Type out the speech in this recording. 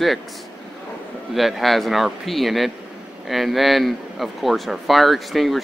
6 that has an RP in it, and then of course our fire extinguisher.